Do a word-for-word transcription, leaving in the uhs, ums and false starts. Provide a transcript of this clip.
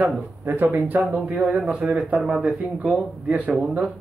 De hecho, pinchando un tiroides no se debe estar más de cinco o diez segundos.